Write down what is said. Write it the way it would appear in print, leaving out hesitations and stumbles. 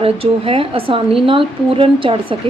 جو ہے آسانی نال پورن چڑھ سکے۔